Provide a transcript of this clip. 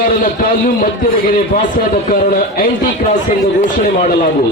ಕಾಲು ಮಧ್ಯದ ಗೆರೆ ಪಾಸಾದ ಕಾರಣ ಆಂಟಿ ಕ್ರಾಸ್ ಎಂದು ಘೋಷಣೆ ಮಾಡಲಾಗುವುದು.